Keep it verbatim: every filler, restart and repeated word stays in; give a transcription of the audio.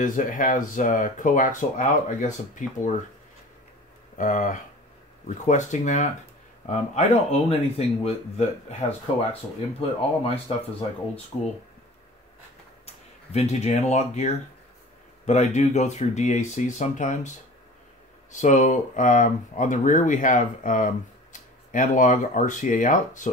Is it has uh, coaxial out. I guess if people are uh, requesting that. Um, I don't own anything with that has coaxial input. All of my stuff is like old school vintage analog gear, but I do go through D A C sometimes. So um, on the rear we have um, analog R C A out, so